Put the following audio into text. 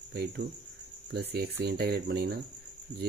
By 2 plus x integrate பண்ணிங்கன்னா.